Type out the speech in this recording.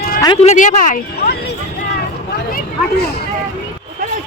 আমি তুলে দিয়ে ভাই।